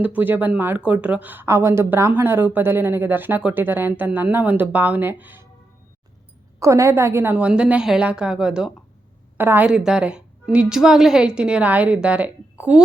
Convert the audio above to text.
ಪೂಜೆ ಬಂದು ಮಾಡಿಕೊಟ್ರು. ಆ ಒಂದು ಬ್ರಾಹ್ಮಣ ರೂಪದಲ್ಲಿ ನನಗೆ ದರ್ಶನ ಕೊಟ್ಟಿದ್ದಾರೆ ಅಂತ ನನ್ನ ಒಂದು ಭಾವನೆ. ಕೊನೆಯದಾಗಿ ನಾನು ಒಂದನ್ನೇ ಹೇಳೋಕ್ಕಾಗೋದು, ರಾಯರಿದ್ದಾರೆ, ನಿಜವಾಗ್ಲೂ ಹೇಳ್ತೀನಿ, ರಾಯರಿದ್ದಾರೆ.